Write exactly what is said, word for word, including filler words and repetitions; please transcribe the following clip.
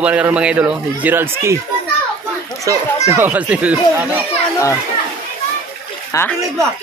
Karon mga idol, oh, si Gerald Ski. So, so ah. Ha?